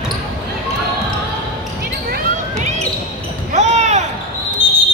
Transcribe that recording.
Run!